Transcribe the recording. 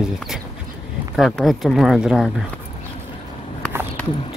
Vidite kako je to moja draga.